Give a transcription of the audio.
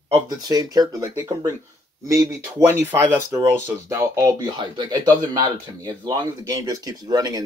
Of the same character. Like, they can bring maybe 25 Estarossas, that'll all be hyped. Like, it doesn't matter to me. As long as the game just keeps running and